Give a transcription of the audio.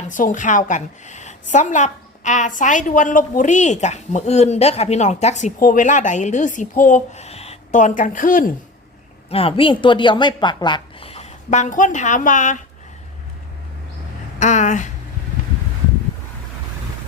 ส่งข่าวกัน สำหรับ สายด่วนลพบุรีกะมื้ออื่นเด้อค่ะพี่น้องจักสิโพเวลาใดหรือสิโพ ตอนกลางคืน วิ่งตัวเดียวไม่ปักหลัก บางคนถามว่า